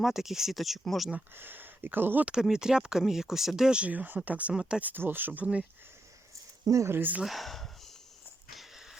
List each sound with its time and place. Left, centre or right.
0.0 s speech: centre
1.4 s speech: right
2.2 s speech: centre
3.8 s speech: right
4.5 s speech: centre
4.8 s speech: right
6.9 s speech: right
7.3 s speech: centre
8.5 s a sound: centre